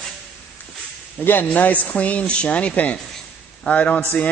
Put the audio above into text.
Again, nice, clean, shiny paint. I don't see